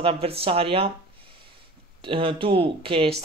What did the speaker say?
Avversaria, tu che